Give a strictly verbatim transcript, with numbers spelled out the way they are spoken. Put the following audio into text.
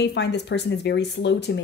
May find this person is very slow to make